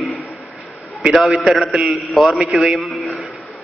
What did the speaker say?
പിതാവ് ഇത്തരുണത്തിൽ ഓർമ്മിക്കുകയും.